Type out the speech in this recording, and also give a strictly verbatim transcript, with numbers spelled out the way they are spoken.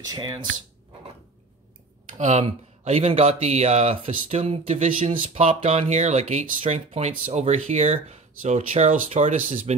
Hands. Um, I even got the uh, Festung divisions popped on here, like eight strength points over here. So Charles Tortoise has been